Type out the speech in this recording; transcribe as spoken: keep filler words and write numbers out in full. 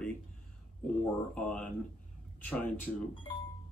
Or on trying to.